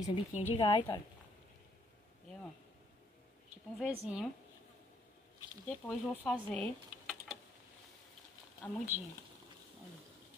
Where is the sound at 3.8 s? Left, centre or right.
Centre.